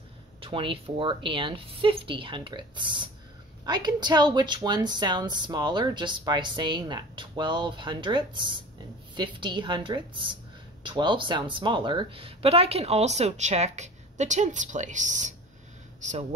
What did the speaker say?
24 and 50 hundredths. I can tell which one sounds smaller just by saying that 12 hundredths and 50 hundredths. 12 sounds smaller, but I can also check the tenths place. So